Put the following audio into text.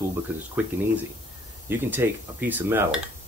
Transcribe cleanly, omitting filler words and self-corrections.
Because it's quick and easy. You can take a piece of metal.